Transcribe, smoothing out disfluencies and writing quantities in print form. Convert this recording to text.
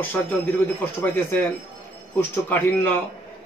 সমস্যার জন্য দীর্ঘদিন কষ্ট পাইতেছেন, কোষ্ঠকাঠিন্য,